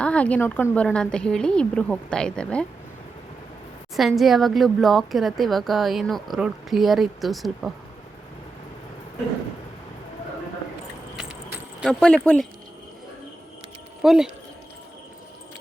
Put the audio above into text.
ಹಾಗೆ ನೋಡ್ಕೊಂಡು ಬರೋಣ ಅಂತ ಹೇಳಿ ಇಬ್ಬರು ಹೋಗ್ತಾ ಇದ್ದೇವೆ. ಸಂಜೆ ಯಾವಾಗಲೂ ಬ್ಲಾಕ್ ಇರುತ್ತೆ, ಇವಾಗ ಏನು ರೋಡ್ ಕ್ಲಿಯರ್ ಇತ್ತು ಸ್ವಲ್ಪ. ಪೋಲೆ ಪೋಲೆ ಪೋಲೆ.